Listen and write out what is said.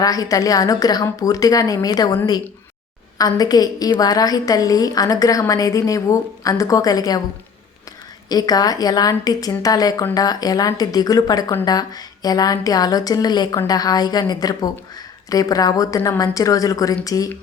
వారాహి తల్లి అనుగ్రహం పూర్తిగా నీ మీద ఉంది. అందుకే ఈ వారాహి తల్లి అనుగ్రహం అనేది నీవు అందుకోగలిగావు. ఇక ఎలాంటి చింత లేకుండా, ఎలాంటి దిగులు పడకుండా, ఎలాంటి ఆలోచనలు లేకుండా హాయిగా నిద్రపో. రేపు రాబోతున్న మంచి రోజుల గురించి.